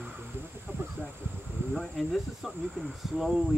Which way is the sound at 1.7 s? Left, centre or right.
Centre.